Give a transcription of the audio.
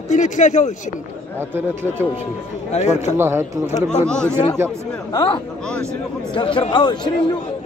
عطينا 23. عطينا 23. تبارك الله هاد الغنم البدريه. ها؟ قالك 24.